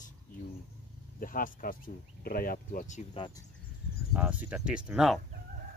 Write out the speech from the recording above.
The husk has to dry up to achieve that sweeter taste. Now,